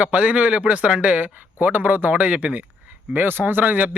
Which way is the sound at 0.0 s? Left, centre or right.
Right.